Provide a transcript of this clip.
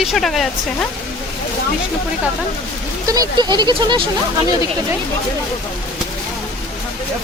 300 টাকা যাচ্ছে। হ্যাঁ, বিষ্ণুপুরি কাতান। তুমি একটু এদিকে চলে এসো না, আমি ওদিকটা যাই।